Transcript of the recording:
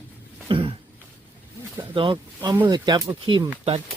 ต้องเอามือจับเอาคีมตัด